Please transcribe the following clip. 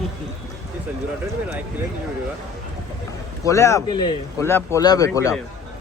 Sanju Rathod मी like केलं तुझ्या व्हिडिओला. Collab collab collab आहे, कोलॅब.